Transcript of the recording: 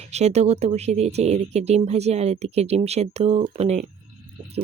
সেদ্ধ করতে বসিয়ে দিয়েছি। এদিকে ডিম ভাজি আর এদিকে ডিম সেদ্ধ, মানে।